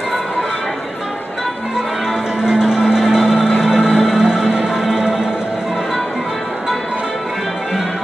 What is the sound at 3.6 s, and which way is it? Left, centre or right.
Music, right.